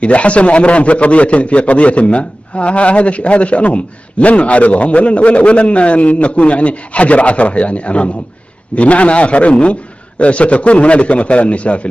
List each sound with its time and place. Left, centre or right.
0.0 s a man's voice: left